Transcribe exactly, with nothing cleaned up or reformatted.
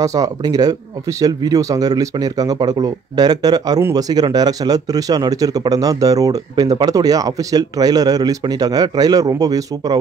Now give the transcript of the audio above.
அப்படிங்கிற official video சாங்கை release பண்ணியிருக்காங்க படக்குழு. டைரக்டர் அருண் வசீகரன் டைரக்ஷனில் த்ரிஷா நடிச்சிருக்க படம் தான் the road. இப்போ இந்த படத்துடைய அஃபிஷியல் ட்ரைலரை ரிலீஸ் பண்ணிட்டாங்க. ட்ரைலர் ரொம்பவே சூப்பராக.